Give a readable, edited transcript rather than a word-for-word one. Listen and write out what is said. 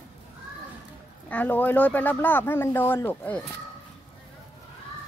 อ่ะโรยโรยไปรอบๆให้มันโดนลูกเออ